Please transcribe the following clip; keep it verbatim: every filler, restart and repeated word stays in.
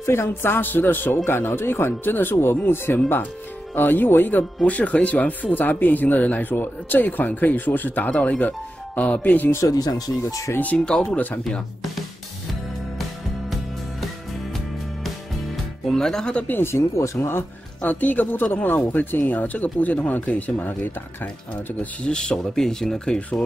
非常扎实的手感呢，这一款真的是我目前吧，呃，以我一个不是很喜欢复杂变形的人来说，这一款可以说是达到了一个，呃，变形设计上是一个全新高度的产品啊。我们来到它的变形过程了啊，啊，第一个步骤的话呢，我会建议啊，这个部件的话呢，可以先把它给打开啊。这个其实手的变形呢，可以说。